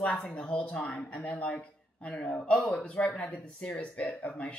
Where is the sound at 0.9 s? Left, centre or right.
Centre.